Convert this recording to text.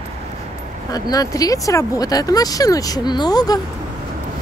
Одна треть работает. Машин очень много.